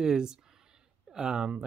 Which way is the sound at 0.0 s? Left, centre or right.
Centre.